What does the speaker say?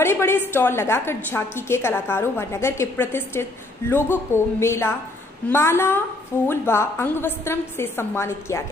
बड़े बड़े स्टॉल लगाकर झांकी के कलाकारों व नगर के प्रतिष्ठित लोगों को मेला माला, फूल व अंगवस्त्रम से सम्मानित किया गया।